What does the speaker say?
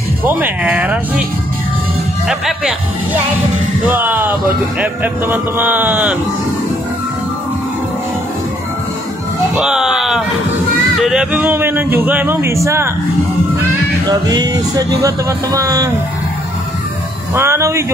Kok merah sih? FF ya? Iya, FF. Wah, baju FF teman-teman. Wah, Dede Abi mau mainan juga, emang bisa? Gak bisa juga teman-teman. Mana Wi?